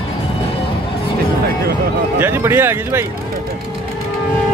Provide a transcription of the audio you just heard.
जी बढ़िया है जी भाई।